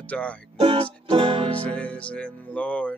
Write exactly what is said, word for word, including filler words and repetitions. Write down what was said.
Darkness closes in, Lord.